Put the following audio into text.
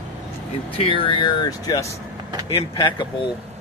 Interior is just impeccable.